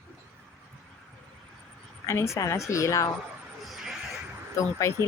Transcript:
อันนี้สารถีเรา ตรงไปที่